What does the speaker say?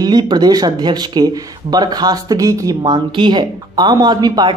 दिल्ली प्रदेश अध्यक्ष के बर्खास्तगी की मांग की है। आम आदमी पार्टी।